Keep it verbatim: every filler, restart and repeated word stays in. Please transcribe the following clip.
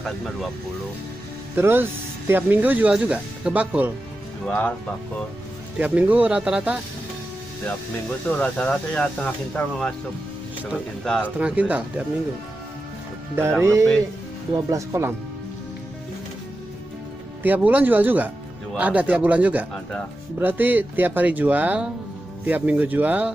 Mah dua puluh. Terus tiap minggu jual juga ke bakul? Jual bakul. Tiap minggu rata-rata? Tiap minggu tuh rata-rata ya setengah kintal masuk. Setengah kintal. Setengah kintal tiap minggu. Dari dua belas kolam. Tiap bulan jual juga? Jual. Ada tiap bulan juga? Ada. Berarti tiap hari jual, tiap minggu jual.